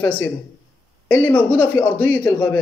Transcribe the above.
الفاسدة اللي موجودة في أرضية الغابات.